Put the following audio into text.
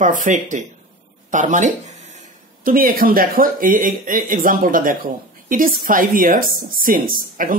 পারফেক্টে। তার মানে তুমি এখন দেখো, এই এক্সাম্পলটা দেখো, "It is 5 years since." এখন।